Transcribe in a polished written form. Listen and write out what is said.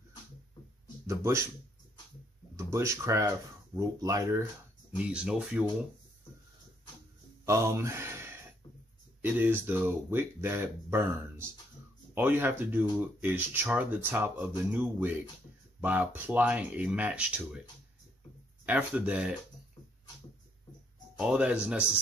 The Bushcraft rope lighter needs no fuel. It is the wick that burns. All you have to do is char the top of the new wick by applying a match to it. After that, all that is necessary.